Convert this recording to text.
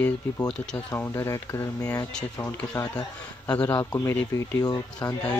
ये भी बहुत अच्छा साउंड है, रेड कलर में है, अच्छे साउंड के साथ है। अगर आपको मेरी वीडियो पसंद आई।